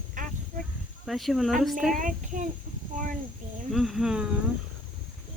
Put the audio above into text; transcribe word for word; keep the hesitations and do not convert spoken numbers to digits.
Afri- Бачиш, воно росте. American hornbeam. Угу.